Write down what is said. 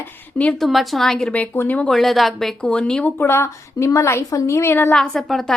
ನೀವು ತುಂಬಾ ಚೆನ್ನಾಗಿರ್ಬೇಕು, ನಿಮಗೆ ಒಳ್ಳೇದಾಗಬೇಕು, ನೀವು ಕೂಡ ನಿಮ್ಮ ಲೈಫಲ್ಲಿ ನೀವೇನೆಲ್ಲ ಆಸೆ ಪಡ್ತಾ.